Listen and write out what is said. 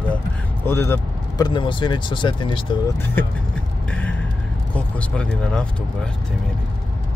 Da. Ovde da prdnemo svi, neće se oseti ništa, brate. Koliko smrdi na naftu, brate mili.